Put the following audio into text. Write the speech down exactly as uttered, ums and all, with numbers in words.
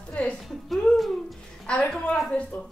Tres. A ver cómo lo hace esto.